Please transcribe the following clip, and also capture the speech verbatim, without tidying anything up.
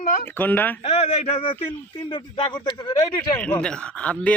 কোনটা? এই এইটা যে তিন তিনটে ডাকুর দেখতেছে, এইটি ট্যাং। হাত দিয়ে।